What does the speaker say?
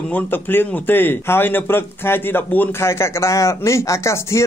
នួនទឹកភ្លៀងនោះទេ។ ហើយនៅព្រឹកថ្ងៃទី14ខែកក្កដានេះ អាកាសធាតុ